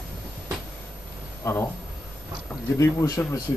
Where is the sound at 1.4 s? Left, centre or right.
Left.